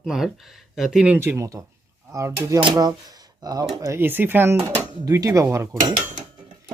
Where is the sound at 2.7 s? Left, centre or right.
Right.